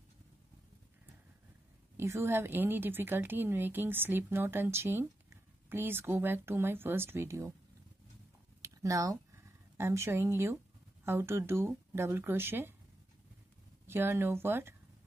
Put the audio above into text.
If you have any difficulty in making slip knot and chain, please go back to my first video. Now I am showing you how to do double crochet, yarn over,